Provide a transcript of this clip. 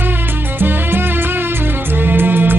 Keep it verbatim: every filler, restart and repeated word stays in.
(no speech)